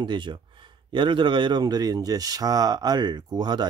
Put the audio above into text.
되죠. 예를 들어가 여러분들이 이제 샤알 구하다.